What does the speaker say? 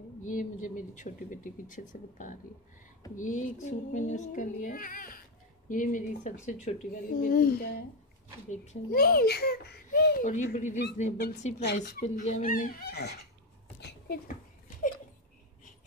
ये मुझे मेरी छोटी बेटी पीछे से बता रही है। ये एक सूट मैंने उसका लिया है। ये मेरी सबसे छोटी वाली बेटी का है, देखें। और ये बड़ी रिजनेबल सी प्राइस पे लिया मैंने।